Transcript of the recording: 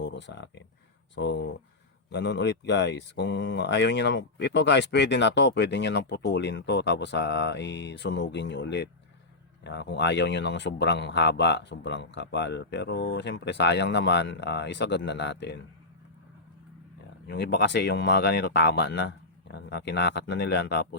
Sa akin. So, ganun ulit guys. Kung ayaw niyo na, ito guys, pwede na to. Pwede niyo nang putulin to. Tapos isunugin niyo ulit. Yan, kung ayaw niyo ng sobrang haba, sobrang kapal. Pero siyempre sayang naman, isagad na natin. Yan. Yung iba kasi, yung mga ganito tama na. Yan, kinakat na nila yan, tapos.